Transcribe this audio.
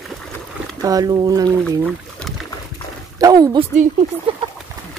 Talunan din. Naubos din yung isda.